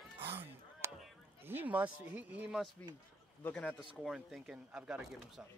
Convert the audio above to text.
He must be looking at the score and thinking, I've got to give him something.